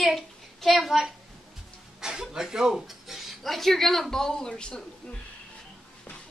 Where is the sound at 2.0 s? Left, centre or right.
Centre.